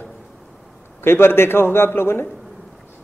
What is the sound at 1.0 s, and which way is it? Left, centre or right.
A man's voice, left.